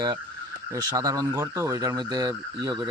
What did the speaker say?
সাধারণ ঘর তো ওইটার মধ্যে ইয়ে করে।